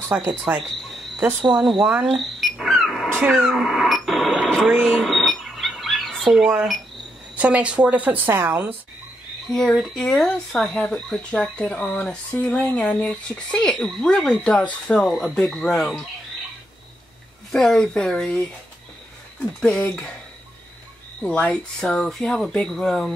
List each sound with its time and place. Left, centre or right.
0.1 s speech: centre
0.7 s cricket: centre
1.6 s speech: centre
3.1 s dog: right
3.3 s radio: centre
4.8 s bird: centre
7.3 s a woman's voice: centre
9.5 s speech: centre
15.0 s speech: centre
17.5 s speech: centre
19.6 s speech: centre
21.2 s speech: centre
21.8 s speech: centre